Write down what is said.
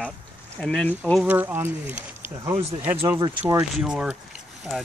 And then over on the hose that heads over towards your